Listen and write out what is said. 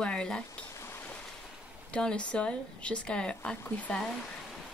À un lac, dans le sol jusqu'à un aquifère.